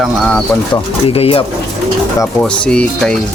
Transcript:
Lang, kuanto, Igayap. Tapos si kay